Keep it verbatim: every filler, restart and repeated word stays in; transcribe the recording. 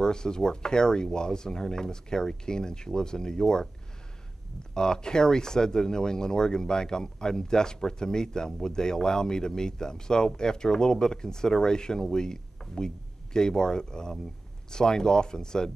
Versus where Carrie was, and her name is Carrie Keenan, she lives in New York. Uh, Carrie said to the New England Organ Bank, I'm, I'm desperate to meet them. Would they allow me to meet them? So after a little bit of consideration, we, we gave our, um, signed off and said,